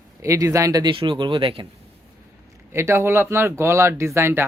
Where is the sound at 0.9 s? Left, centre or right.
Right.